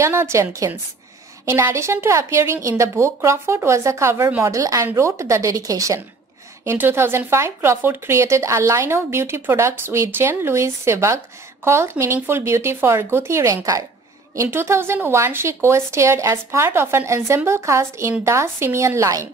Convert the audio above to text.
Jenkins. In addition to appearing in the book, Crawford was a cover model and wrote the dedication. In 2005, Crawford created a line of beauty products with Jean Louise Sebagh called Meaningful Beauty for Guthi Renker. In 2001, she co-starred as part of an ensemble cast in The Simian Line.